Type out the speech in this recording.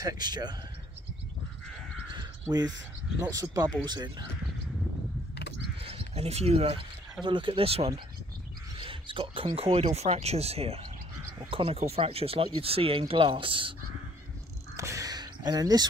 Texture with lots of bubbles in. And if you have a look at this one, it's got conchoidal fractures here, or conical fractures like you'd see in glass. And then this